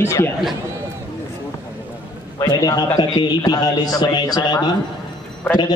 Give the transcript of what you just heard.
किया। पहले हाफ का खेल फिलहाल इस समय चलायमान।